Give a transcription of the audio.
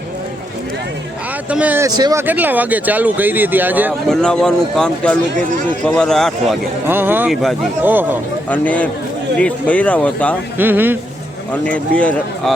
આ તમે સેવા કેટલા વાગે ચાલુ કરી હતી આજે? બનાવવાનું કામ ચાલુ કર્યું હતું સવારે 8 વાગે. હા, હા. સૂકી ભાજી. અને 30 બૈરાવ હતા. હમ હમ અને બે.